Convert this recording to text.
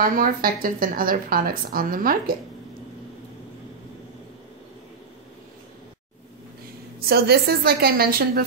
More effective than other products on the market. So this is, like I mentioned before,